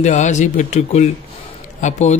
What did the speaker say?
ஆசி பெற்றுக்கொள். அப்போது.